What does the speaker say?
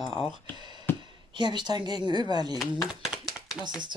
Auch. Hier habe ich dein Gegenüber liegen. Was ist